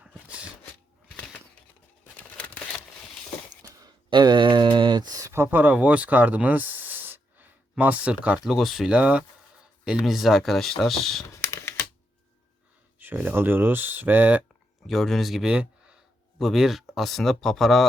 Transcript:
Evet. Papara Voice card'ımız Mastercard logosuyla elimizde arkadaşlar. Şöyle alıyoruz ve gördüğünüz gibi bu bir aslında Papara.